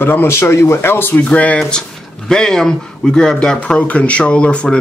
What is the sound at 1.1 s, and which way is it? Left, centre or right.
Speech, left.